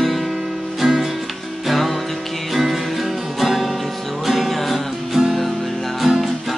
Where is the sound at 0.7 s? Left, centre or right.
Centre.